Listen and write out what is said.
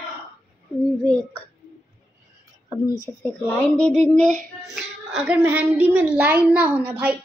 विवेक। अब नीचे से एक लाइन दे देंगे। अगर मेहंदी में लाइन ना होना भाई।